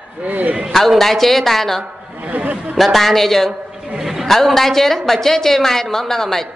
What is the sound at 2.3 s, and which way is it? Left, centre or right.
Speech, right.